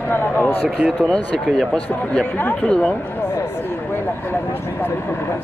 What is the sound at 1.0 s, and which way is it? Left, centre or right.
Speech, centre.